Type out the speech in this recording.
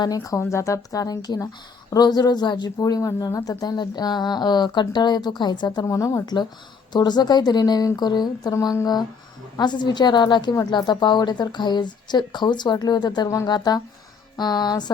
खाऊन जातात, कारण की ना रोज रोज भाजी पोळी म्हणलं ना तर त्यांना कंटाळा येतो खायचा. तर म्हणून म्हटलं थोडंसं काहीतरी नवीन करू. तर मग असाच विचार आला की म्हटलं आता पावडे तर खाऊच वाटले होते, तर मग आता.